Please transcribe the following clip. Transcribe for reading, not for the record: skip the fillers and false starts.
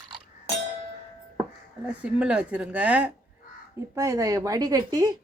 நல்லா சிம்மில் வச்சுருங்க. இப்போ இதை வடிகட்டி.